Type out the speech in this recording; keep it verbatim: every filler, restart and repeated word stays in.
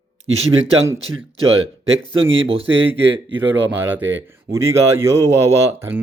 이십일 장 칠 절 백성이 모세에게 이르러 말하되 우리가 여호와와.